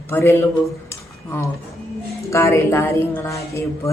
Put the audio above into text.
ભરેલું કારેલા, રીંગણા કે.